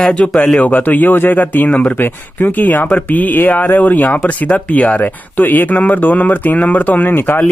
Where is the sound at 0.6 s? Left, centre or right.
Left.